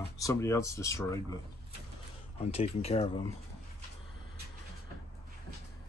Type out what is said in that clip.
Somebody else destroyed, but I'm taking care of them.